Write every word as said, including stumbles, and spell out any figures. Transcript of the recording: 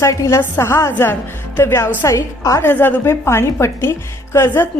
सोसायटीला सहा हजार तर व्यावसायिक आठ हजार रुपये पाणीपट्टी कर्जत.